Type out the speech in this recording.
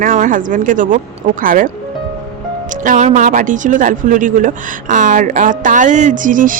না, আমার হাজব্যান্ডকে দেবো, ও খাবে। আমার মা পাঠিয়েছিল তাল ফুলুরিগুলো। আর তাল জিনিস।